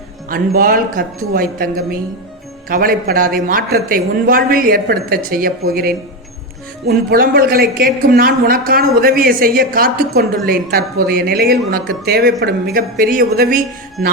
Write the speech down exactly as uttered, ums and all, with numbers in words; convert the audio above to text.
அன்பால் கத்துவாய் தங்கமே. கவலைப்படாதே, மாற்றத்தை உன் வாழ்வில் ஏற்படுத்த செய்யப் போகிறேன். உன் புலம்பல்களை கேட்கும் நான் உனக்கான உதவியை செய்ய காத்து கொண்டுள்ளேன். தற்போதைய நிலையில் உனக்கு தேவைப்படும் மிகப்பெரிய உதவி.